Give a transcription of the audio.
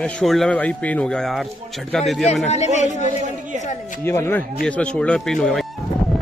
Shoulder में भाई pen हो गया यार, झटका दे दिया मैंने। ये वाला ना, ये इसमें शोल्डर में पेन हो गया भाई।